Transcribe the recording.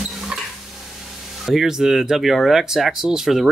Here's the WRX axles for the